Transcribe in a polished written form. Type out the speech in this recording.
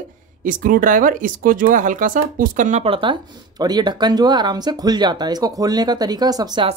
Screw driver, इसको जो है हल्का सा पुश करना पड़ता है और ये ढक्कन जो है आराम से खुल जाता है। इसको खोलने का तरीका सबसे आसान।